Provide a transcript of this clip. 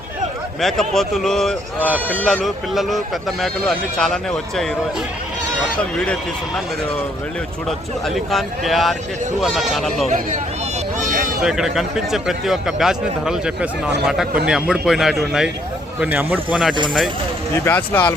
మేకపోతులు, పిల్లలు, పెద్ద మేకలు అన్నీ చాలానే వచ్చాయి ఈరోజు. మొత్తం వీడియో తీసున్నా, మీరు వెళ్ళి చూడొచ్చు. అలీఖాన్ KRK 2 అన్న ఛానల్లో ఉంది. సో ఇక్కడ కనిపించే ప్రతి ఒక్క బ్యాచ్ని ధరలు చెప్పేస్తున్నాం అనమాట. కొన్ని అమ్ముడు పోయినాటి ఉన్నాయి, కొన్ని అమ్ముడు పోనాటి ఉన్నాయి. ఈ బ్యాచ్లో.